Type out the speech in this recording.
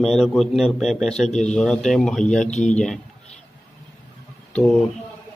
मेरे को इतने रुपए पैसे की ज़रूरत है, मुहैया की जाए। तो।